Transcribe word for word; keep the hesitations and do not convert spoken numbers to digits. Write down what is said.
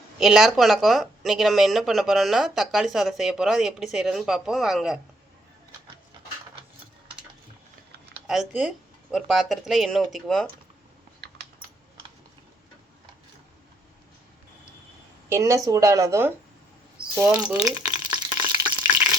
எல்லாருக்கும் வணக்கம். இன்றைக்கி நம்ம என்ன பண்ண போகிறோம்னா தக்காளி சாதம் செய்ய போகிறோம். அது எப்படி செய்கிறதுன்னு பார்ப்போம் வாங்க. அதுக்கு ஒரு பாத்திரத்தில் எண்ணெய் ஊற்றிக்குவோம். எண்ணெய் சூடானதும் சோம்பு,